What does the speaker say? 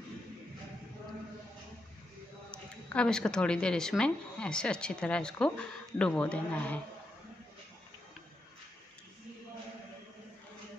अब इसको थोड़ी देर इसमें ऐसे अच्छी तरह इसको डुबो देना है।